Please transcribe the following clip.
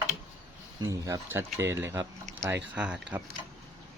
นี่ครับชัดเจนเลยครับลายคาดครับ